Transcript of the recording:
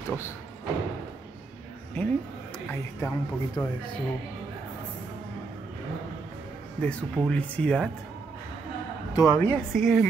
Miren, ahí está un poquito de su publicidad. Todavía sigue.